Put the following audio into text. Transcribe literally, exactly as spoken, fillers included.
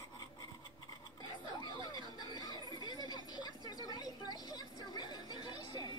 Without the mess. Zuzu Pets hamsters are ready for a hamsterific vacation.